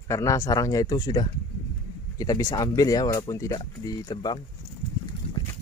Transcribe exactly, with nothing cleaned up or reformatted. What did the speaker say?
Karena sarangnya itu sudah kita bisa ambil ya, walaupun tidak ditebang.